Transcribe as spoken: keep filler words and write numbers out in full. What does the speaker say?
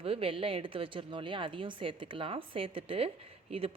வெல்லம் எடுத்து வச்சுருந்தோம் இல்லையா, அதையும் சேர்த்துக்கலாம். சேர்த்துட்டு இது.